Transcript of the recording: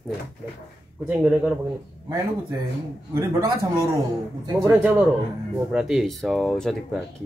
Nih, kucing gede kono pengen. Melu kucing. Gede bothong kan jam 2. Kucing. Mau bareng jam 2. Oh, berarti iso dibagi.